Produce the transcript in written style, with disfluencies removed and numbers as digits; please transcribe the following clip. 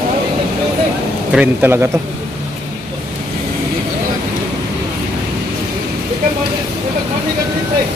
Crane talaga to.